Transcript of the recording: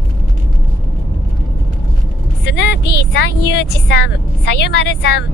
スヌーピーさん、ゆうちさん、さゆまるさん。